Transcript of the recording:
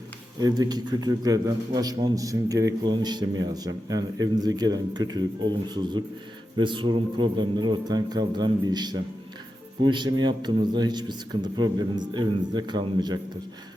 Evdeki kötülüklerden ulaşmanız için gerekli olan işlemi yazacağım. Yani evinize gelen kötülük, olumsuzluk ve sorun problemleri ortadan kaldıran bir işlem. Bu işlemi yaptığımızda hiçbir sıkıntı probleminiz evinizde kalmayacaktır.